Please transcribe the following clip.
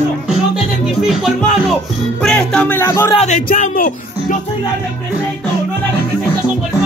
No te identifico, hermano. Préstame la gorra de chamo. Yo soy la represento, no la represento como hermano.